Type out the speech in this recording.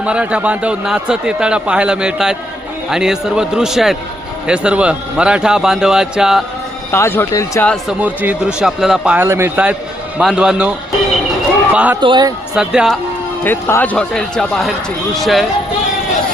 मराठा बांधव नाचत येताना पाहायला मिळत आहेत आणि हे सर्व दृश्य आहेत, हे सर्व मराठा बांधवाच्या ताज हॉटेलच्या समोरची ही दृश्य आपल्याला पाहायला मिळत आहेत. बांधवांनो, पाहतोय सध्या हे ताज हॉटेलच्या बाहेरचे दृश्य आहे.